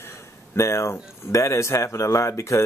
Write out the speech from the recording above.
Now, that has happened a lot because